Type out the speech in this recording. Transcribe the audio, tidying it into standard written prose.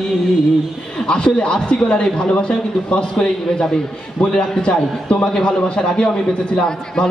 আসলে আরসি গলার এই ভালোবাসাও কিন্তু ফস করেই নিভে যাবে। বলে রাখতে চাই, তোমাকে ভালোবাসার আগেও আমি বেঁচেছিলাম। ভালো।